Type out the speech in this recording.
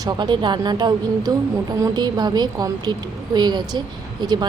সকালের রান্নাটাও কিন্তু মোটামুটিভাবে কমপ্লিট হয়ে গেছে। এই যে।